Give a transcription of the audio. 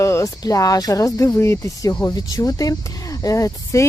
З пляжа, роздивитись його, відчути цей.